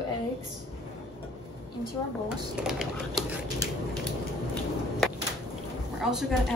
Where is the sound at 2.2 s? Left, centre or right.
Centre.